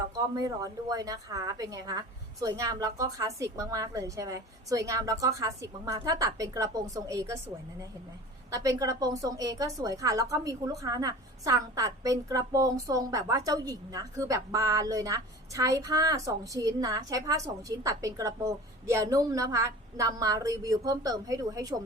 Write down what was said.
แล้วก็ไม่ร้อนด้วยนะคะ เป็นไงคะ สวยงามแล้วก็คลาสสิกมากๆเลยใช่ไหมสวยงามแล้วก็คลาสสิกมากๆ ถ้าตัดเป็นกระโปรงทรงเอก็สวยนะเนี่ยเห็นไหมตัดเป็นกระโปรงทรงเอก็สวยค่ะ แล้วก็มีคุณลูกค้าน่ะ สั่งตัดเป็นกระโปรงทรงแบบว่าเจ้าหญิงนะ คือแบบบานเลยนะ ใช้ผ้า 2 ชิ้นนะ ใช้ผ้า 2 ชิ้นตัดเป็นกระโปรง เดี๋ยวนุ่มนะคะนำมารีวิวเพิ่มเติมให้ดูให้ชม